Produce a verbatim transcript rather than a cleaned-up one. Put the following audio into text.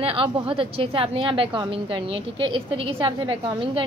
और बहुत अच्छे से आपने यहाँ बैकॉमिंग करनी है, ठीक है। इस तरीके से आपने बैकॉमिंग करनी।